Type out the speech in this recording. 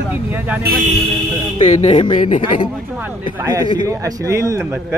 नहीं है जाने में। तेने मैंने भाई अश्लील मत कर।